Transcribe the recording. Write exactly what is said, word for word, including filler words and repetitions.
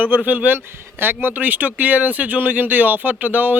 করে ফেলবেন। একমাত্র স্টক ক্লিয়ারেন্সের জন্য কিন্তু এই অফারটা দেওয়া।